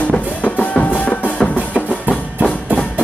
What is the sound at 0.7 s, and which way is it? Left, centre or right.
Music, left.